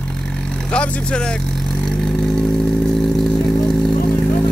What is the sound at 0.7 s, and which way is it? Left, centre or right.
Vehicle, centre.